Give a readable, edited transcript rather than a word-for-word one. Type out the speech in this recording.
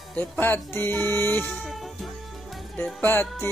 Dek Pati. Dek Pati.